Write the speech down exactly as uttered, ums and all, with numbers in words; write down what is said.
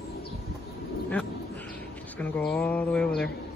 Yep. Just gonna go all the way over there.